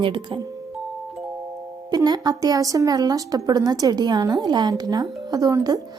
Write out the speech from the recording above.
എടുക്കാൻ. പിന്നെ അത്യാവശ്യം വെള്ളം ഇഷ്ടപ്പെടുന്ന ചെടിയാണ് ലാന്റന. അതുകൊണ്ട്